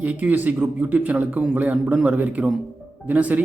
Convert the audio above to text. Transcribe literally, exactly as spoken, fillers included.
AQSC group YouTube சேனலுக்கு உங்களை அன்புடன் வரவேற்கிறோம். தினசரி.